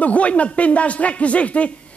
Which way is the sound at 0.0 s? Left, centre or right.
Left.